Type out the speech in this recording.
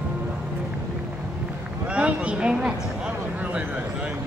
Thank you very much. That was really nice. I